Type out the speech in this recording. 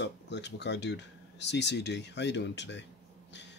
Up, Collectible Card Dude, CCD. How you doing today?